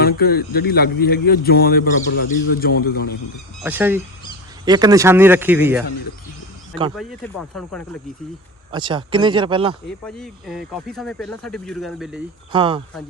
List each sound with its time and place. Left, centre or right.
0.2 s a man's voice: left
3.6 s speech: centre
6.9 s speech: centre
8.7 s speech: centre
10.0 s speech: centre
12.5 s speech: centre